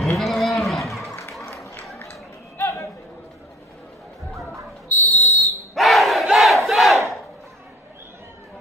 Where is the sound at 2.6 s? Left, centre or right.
Left.